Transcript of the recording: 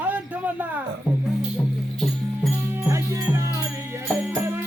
ஆகட்டும் அண்ணா.